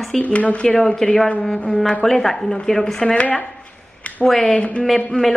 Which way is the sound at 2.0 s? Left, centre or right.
Centre.